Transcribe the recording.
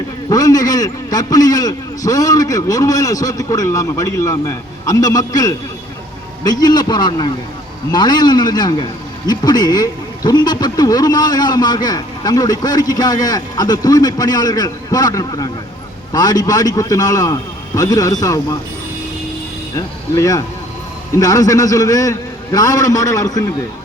குழந்தைகள், கர்ப்பிணிகள் சோறுக்கு ஒருவேளை சோத்து கூட இல்லாம, வழி இல்லாம அந்த மக்கள் வெயில்ல போராடினாங்க, மழையில நனைஞ்சாங்க. இப்படி துன்பப்பட்டு ஒரு மாத காலமாக தங்களுடைய கோரிக்கைக்காக அந்த தூய்மை பணியாளர்கள் போராட்டம் நடத்தினாங்க. பாடி பாடி குத்துனாலும் பதிர் அரசாகுமா? இல்லையா? இந்த அரசு என்ன சொல்லுது? திராவிட மாடல் அரசுங்குது.